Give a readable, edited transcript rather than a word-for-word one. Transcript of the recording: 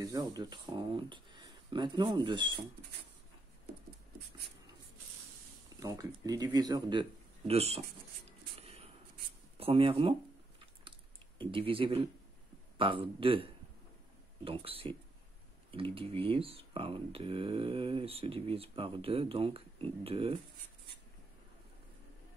Diviseur de 30. Maintenant 200. Donc les diviseurs de 200. Premièrement, divisible par 2. Donc c'est il divise par 2, se divise par 2, donc 2.